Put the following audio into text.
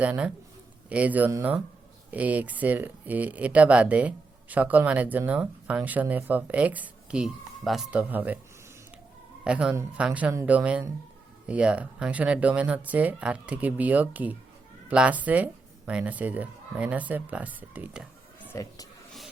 যায় না। এই জন্য এই এক্সের এটা বাদে সকল মানের জন্য function F of x কি বাস্তব হবে। এখন ফাংশন ডোমেন, ফাংশনের ডোমেন হচ্ছে আর থেকে বিয়োগ কি প্লাসে মাইনাসে, যে মাইনাসে প্লাসে দুইটা সেট।